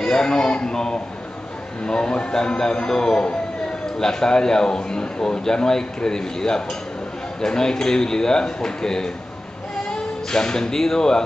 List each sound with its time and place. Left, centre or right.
0.0 s a man's voice: centre